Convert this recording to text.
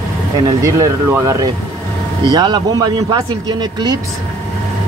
En el dealer lo agarré. Y ya la bomba bien fácil, tiene clips.